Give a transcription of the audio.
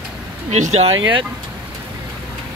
You dying yet?